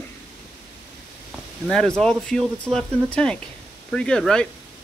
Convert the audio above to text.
And that is all the fuel that's left in the tank. Pretty good, right?